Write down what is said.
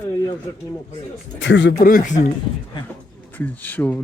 Я вже к нему привык. Ты уже привык к нему? Ты чё?